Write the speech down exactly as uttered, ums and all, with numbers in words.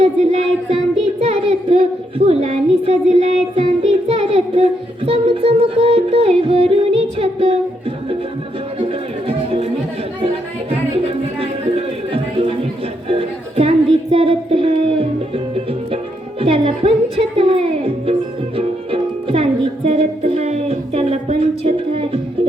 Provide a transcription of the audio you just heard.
सजलाय चांदीचा रथ, फुलांनी सजलाय चांदीचा रथ, चमचम करतोय वरून छत. चांदीचा रथ है, त्याला पण छत है. चांदीचा रथ है, त्याला पण छत है.